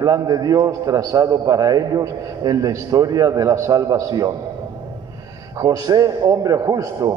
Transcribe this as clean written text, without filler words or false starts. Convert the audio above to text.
Plan de Dios trazado para ellos en la historia de la salvación. José, hombre justo.